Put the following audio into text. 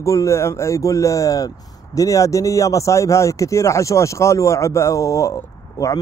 يقول دنيا دنيا مصايبها كثيرة، حشو اشغال.